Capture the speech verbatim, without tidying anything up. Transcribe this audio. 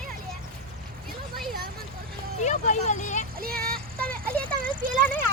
પેલો ભાઈ હમન તો કયો ભાઈ અલે? અલે તમે અલે તમે પેલા નહીં.